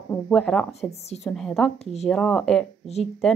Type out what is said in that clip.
واعرة في هذا الزيتون هذا، كيجي رائع جدا.